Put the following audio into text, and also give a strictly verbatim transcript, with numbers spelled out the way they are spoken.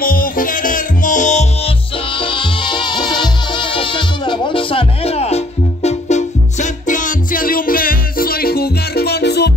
Mujer hermosa. Un saludo para los de la bolsa negra. Sentí ansia de un beso y jugar con su